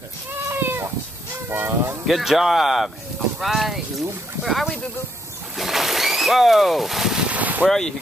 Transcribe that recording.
One. Good job. All right. Where are we, Boo Boo? Whoa! Where are you?